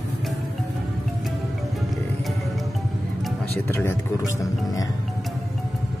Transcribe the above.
Oke, masih terlihat kurus teman-teman ya.